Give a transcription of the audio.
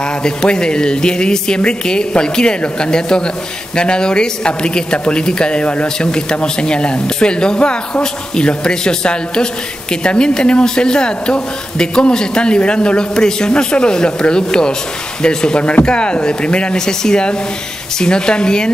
Después del 10 de diciembre, que cualquiera de los candidatos ganadores aplique esta política de devaluación que estamos señalando. Sueldos bajos y los precios altos, que también tenemos el dato de cómo se están liberando los precios, no solo de los productos del supermercado, de primera necesidad, sino también.